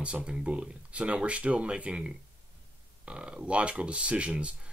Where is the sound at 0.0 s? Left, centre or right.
Right.